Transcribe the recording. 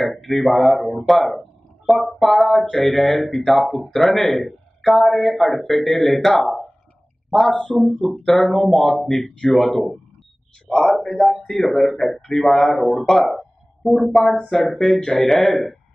ફેક્ટરીવાળા road પર પગપાળા જઈ રહેલ પિતા પુત્રને કારે અડફેટે લેતા માસૂમ પુત્રનું મોત નીપજ્યું હતું. જવાહર મેદાનથી રબર ફેક્ટરીવાળા રોડ પર પૂરપાટ ઝડપે જઈ રહેલ.